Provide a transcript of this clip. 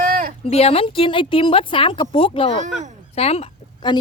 เบียร์มันกินไอติมเบิดสามกระปุกแล้ว สาม